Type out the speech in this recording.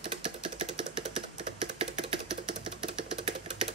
(no speech)